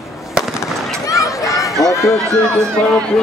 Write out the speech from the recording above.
Our 13th and final.